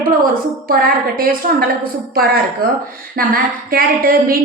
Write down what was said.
எவ்வளோ ஒரு சூப்பராக இருக்குது, டேஸ்ட்டும் அந்த அளவுக்கு சூப்பராக இருக்கும். நம்ம கேரட்டு.